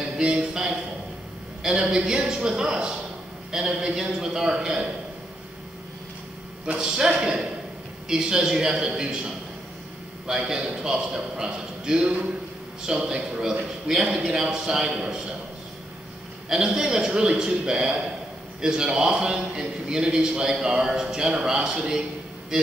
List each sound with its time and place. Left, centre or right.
0.2 s a man's voice: right
6.8 s a man's voice: centre
10.5 s a man's voice: centre
16.4 s a man's voice: centre